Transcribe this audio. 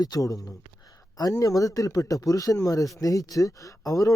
ഒളിച്ചോടുന്നു. അന്യമതത്തിൽപ്പെട്ട പുരുഷന്മാരെ സ്നേഹിച്ച് അവരോട്.